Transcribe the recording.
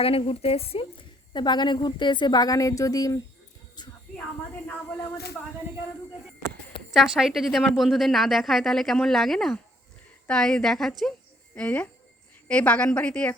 বাগানে ঘুরতে এসেছি। তা বাগানে ঘুরতে এসে বাগানের যদি চার সাইডটা যদি আমার বন্ধুদের না দেখায় তাহলে কেমন লাগে না, তাই দেখাচ্ছি। এই যে এই বাগান বাড়িতেই।